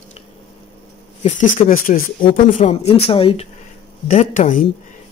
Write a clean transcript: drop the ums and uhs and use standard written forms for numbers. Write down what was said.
If this capacitor is open from inside, that time